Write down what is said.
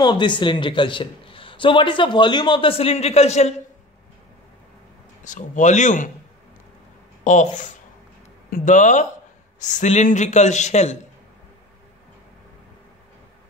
Of this cylindrical shell. So what is the volume of the cylindrical shell? So volume of the cylindrical shell.